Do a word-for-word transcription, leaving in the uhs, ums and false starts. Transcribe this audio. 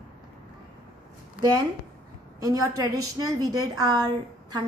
Then in your traditional we did our